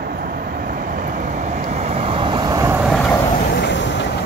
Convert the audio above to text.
(no speech)